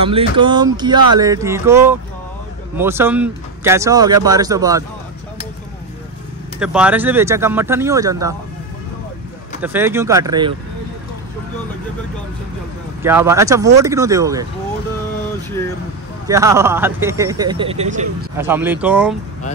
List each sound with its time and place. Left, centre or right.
0.0 s speech: centre
6.6 s speech: centre
9.6 s speech: centre
13.0 s speech: centre
16.3 s speech: centre
18.4 s speech: centre